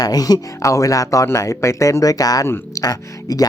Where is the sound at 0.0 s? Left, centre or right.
Left.